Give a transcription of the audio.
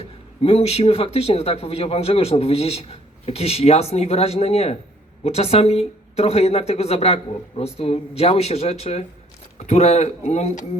My musimy faktycznie, no tak powiedział pan Grzegorz, no powiedzieć jakieś jasne i wyraźne nie, bo czasami trochę jednak tego zabrakło. Po prostu działy się rzeczy, które no,